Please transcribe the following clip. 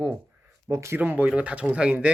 뭐 기름 뭐 이런 거 다 정상인데.